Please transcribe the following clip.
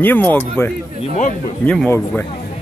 Не мог бы. Не мог бы? Не мог бы.